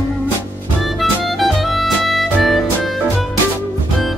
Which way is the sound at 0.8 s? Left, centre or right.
Centre.